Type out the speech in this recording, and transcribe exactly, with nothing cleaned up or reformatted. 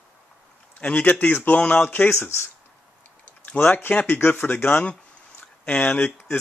And you get these blown out cases. Well, that can't be good for the gun, and it is.